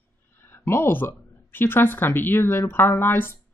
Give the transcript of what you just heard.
Moreover, PTrans can be easily parallelized.